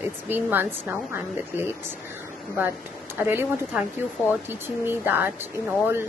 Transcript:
It's been months now, I'm a bit late, but I really want to thank you for teaching me that in all